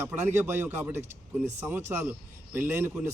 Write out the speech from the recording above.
చెప్పడానికే భయం. కాబట్టి కొన్ని సంవత్సరాలు పెళ్ళైన కొన్ని.